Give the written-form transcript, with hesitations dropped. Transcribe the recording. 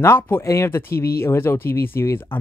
Not put any of the original TV series on.